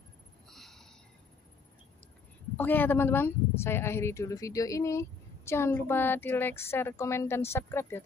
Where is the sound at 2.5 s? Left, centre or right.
Centre.